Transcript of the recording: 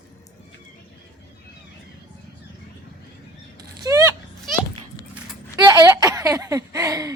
એ એ.